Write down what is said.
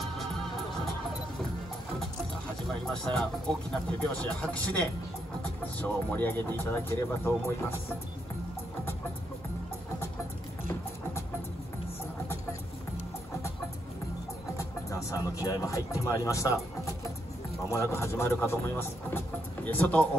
さあ始まりましたら大きな手拍子や拍手でショーを盛り上げていただければと思います。さあダンサーの気合も入ってまいりました。まもなく始まるかと思います。外。